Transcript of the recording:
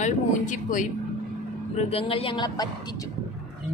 ഞങ്ങൾ മൂഞ്ചിപ്പോയി, മൃഗങ്ങൾ ഞങ്ങളെ പറ്റിച്ചു.